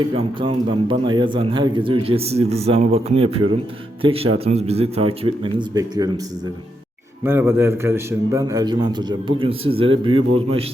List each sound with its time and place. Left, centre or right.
0.1 s a man's voice: right
7.3 s a man's voice: centre